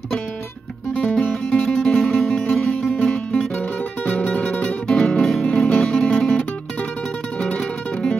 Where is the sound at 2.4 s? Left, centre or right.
Centre.